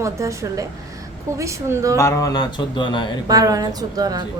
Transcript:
মধ্যে আসলে খুবই সুন্দর। 12 আনা 14 আনা এরকম। 12 আনা 14 আনা।